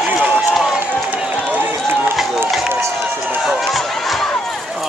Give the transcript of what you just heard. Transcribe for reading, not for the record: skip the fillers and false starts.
You just keeping up with the passes that should have been caught.